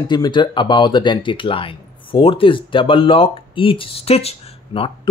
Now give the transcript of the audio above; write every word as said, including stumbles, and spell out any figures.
Centimeter above the dentate line. Fourth is double lock each stitch, not